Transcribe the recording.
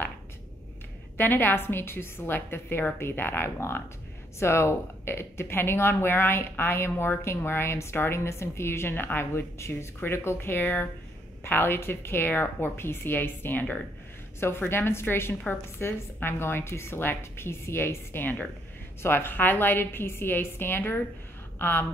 Then it asks me to select the therapy that I want. So depending on where I am working, where I am starting this infusion, I would choose critical care, palliative care, or PCA standard. So for demonstration purposes, I'm going to select PCA standard. So I've highlighted PCA standard.